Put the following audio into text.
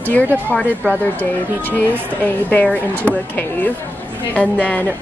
Dear departed brother Dave, he chased a bear into a cave and then